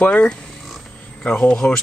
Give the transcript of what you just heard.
Player. Got a whole host